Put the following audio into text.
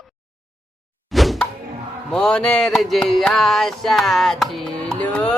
মনের যে আশা ছিল।